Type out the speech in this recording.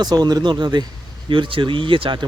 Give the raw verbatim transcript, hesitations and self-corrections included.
സൗന്ദര്യം എന്ന് പറഞ്ഞത് ഈ ഒരു ചെറിയ ചാറ്റ.